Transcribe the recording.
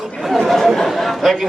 Thank you.